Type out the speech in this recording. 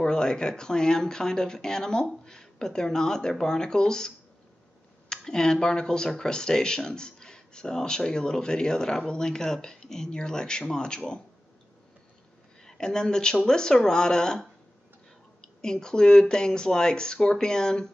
Or like a clam kind of animal, but they're not. They're barnacles, and barnacles are crustaceans. So I'll show you a little video that I will link up in your lecture module. And then the Chelicerata include things like scorpion.